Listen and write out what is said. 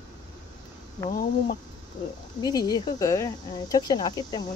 너무 막 미리 흙을 적셔 놨기 때문에.